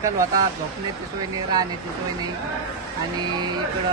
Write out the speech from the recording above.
होता, झोपण्याची सोय नाही, राहण्याची सोय नाही आणि इकडं.